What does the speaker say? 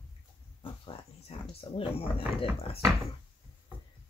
I'll flatten these out just a little more than I did last time.